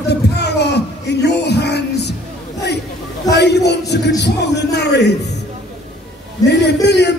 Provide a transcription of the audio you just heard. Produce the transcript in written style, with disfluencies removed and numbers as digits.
The power in your hands. They want to control the narrative. Nearly a million.